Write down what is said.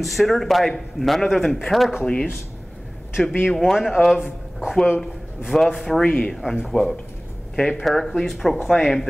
Considered by none other than Pericles to be one of, quote, the three, unquote. Okay, Pericles proclaimed.